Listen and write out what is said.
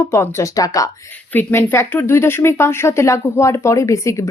50 টাকা। Fitment factor 2.57 লাগু হওয়ার পরে বেসিক।